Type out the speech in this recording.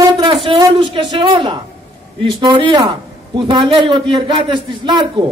Κόντρα σε όλους και σε όλα. Η ιστορία που θα λέει ότι οι εργάτες της Λάρκο.